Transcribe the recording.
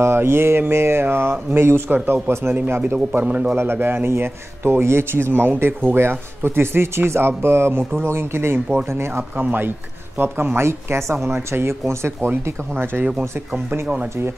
ये मैं यूज़ करता हूँ पर्सनली, मैं अभी तक वो परमानेंट वाला लगाया नहीं है। तो ये चीज़ माउंट एक हो गया। तो तीसरी चीज़ आप मोटोव्लॉगिंग के लिए इंपॉर्टेंट है आपका माइक। तो आपका माइक कैसा होना चाहिए, कौन से क्वालिटी का होना चाहिए, कौन से कंपनी का होना चाहिए।